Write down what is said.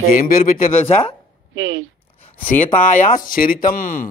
ఏం పేరు పెట్టారు తెలుసా? సీతాయా చరితం.